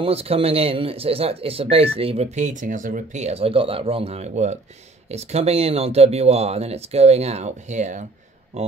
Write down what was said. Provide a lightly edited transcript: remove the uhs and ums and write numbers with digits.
Someone's coming in, so it's basically repeating as a repeater, so I got that wrong how it worked. It's coming in on WR and then it's going out here.